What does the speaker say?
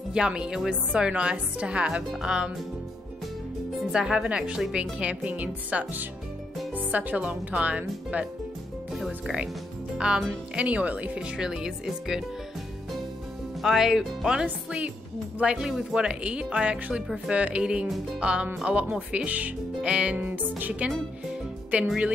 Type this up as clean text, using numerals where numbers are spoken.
Yummy. It was so nice to have. Since I haven't actually been camping in such a long time, but it was great. Any oily fish really is good. I honestly, lately with what I eat, I actually prefer eating a lot more fish and chicken than really